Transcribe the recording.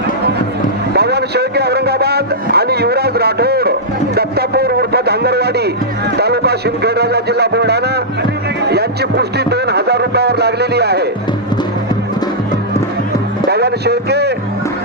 पवन शेळके औरंगाबाद आणि युवराज राठोड दत्तापूर उर्फ धांदरवाडी, तालुका सिंदखेडराजा, जिल्हा बुलढाणा यांची कुस्ती 2000 रुपयावर लागलेली आहे. पवन शेळके.